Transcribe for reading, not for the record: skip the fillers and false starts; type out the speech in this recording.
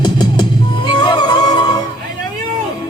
I love you.